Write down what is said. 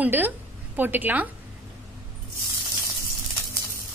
பூண்டு போட்டுக்கலாம்.